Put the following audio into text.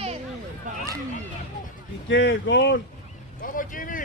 Piqué, gol. Vamos, Jimmy.